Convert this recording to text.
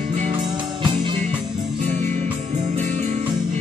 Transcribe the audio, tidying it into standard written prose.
(no speech)